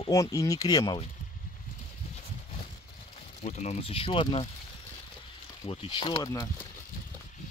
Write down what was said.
Он и не кремовый. Вот она у нас еще одна. Вот еще одна.